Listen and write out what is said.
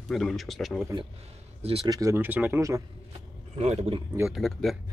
Ну, я думаю, ничего страшного в этом нет. Здесь с крышки задней ничего снимать не нужно. Но это будем делать тогда, когда